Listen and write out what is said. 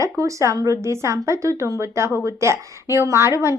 ಸಮೃದ್ಧಿ ಸಂಪತ್ತು ತುಂಬುತ್ತಾ ಹೋಗುತ್ತೆ. ನೀವು ಮಾಡುವಂಥ.